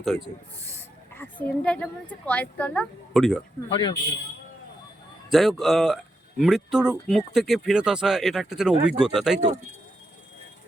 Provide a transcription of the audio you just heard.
হয়েছে? অ্যাক্সিডেন্টটা এটা মনে হচ্ছে কয়েকতলা। হরিহর। যাই হোক, মৃত্যুর মুখ থেকে ফেরত আসা এটা একটা যেন অভিজ্ঞতা, তাই তো?